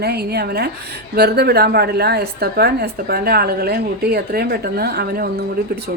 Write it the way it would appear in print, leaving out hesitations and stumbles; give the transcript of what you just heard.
ഇനി അവനെ വെറുതെ വിടാൻ പാടില്ല. എസ്തപ്പാന്റെ ആളുകളെയും കൂട്ടി എത്രയും പെട്ടെന്ന് അവനെ ഒന്നും കൂടി പിടിച്ചോണ്ട്.